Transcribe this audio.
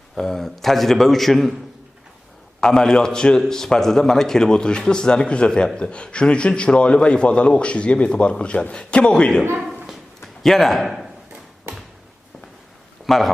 Tajriba uchun amaliyotchi sifatida mana kelib o'tirishibdi, sizlarni kuzatyapti. Shuning uchun chiroyli va ifodali o'qishingizga e'tibor qilishadi. Kim o'qiydi? Yana. Marhamat.